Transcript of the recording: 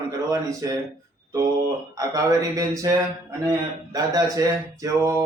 કરવાની છે. તો આ કાવેરીબેન છે અને દાદા છે, જેઓ.